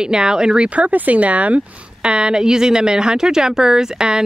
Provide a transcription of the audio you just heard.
Now and repurposing them and using them in hunter jumpers and